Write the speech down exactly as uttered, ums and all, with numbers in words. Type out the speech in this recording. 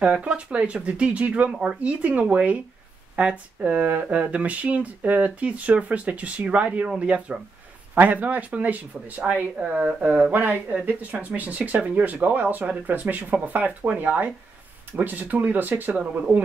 Uh, clutch plates of the D G drum are eating away at uh, uh, the machined uh, teeth surface that you see right here on the F drum. I have no explanation for this. I, uh, uh, when I uh, did this transmission six, seven years ago, I also had a transmission from a five twenty i, which is a two liter six cylinder with only